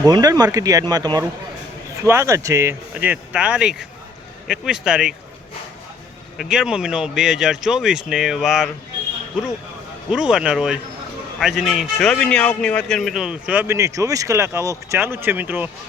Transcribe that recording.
Gondal market યાર્ડમાં તમારું સ્વાગત છે. આજે તારીખ 21 તારીખ 11મો મહિનો 2024ને વાર ગુરુવારના રોજ આજની સોયાબીનની આવકની વાત કરીએ મિત્રો, સોયાબીનની 24 કલાક આવક ચાલુ જ છે મિત્રો.